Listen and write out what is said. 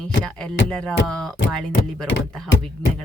ಎಲ್ಲರ ಬಾಳಿನಲ್ಲಿ ಬರುವಂತಹ ವಿಘ್ನಗಳ.